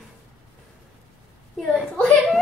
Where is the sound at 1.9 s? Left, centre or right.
Centre.